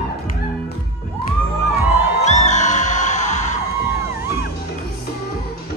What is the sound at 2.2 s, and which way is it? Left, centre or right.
Music, left.